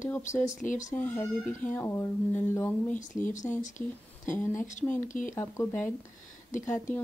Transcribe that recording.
खूबसूरत स्लीव्स हैं, हैवी भी हैं और लॉन्ग में स्लीव्स हैं इसकी। नेक्स्ट मैं इनकी आपको बैग दिखाती हूँ।